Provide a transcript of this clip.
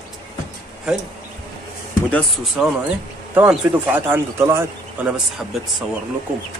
حلو. وده الصوصان اهي. طبعا في دفعات عندي طلعت، أنا بس حبيت أصور لكم.